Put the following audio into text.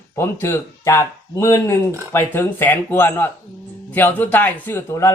ผมถือจาก10,000ไปถึงแสนกว่าเนาะเที่ยวสุดท้ายซื้อตัวละ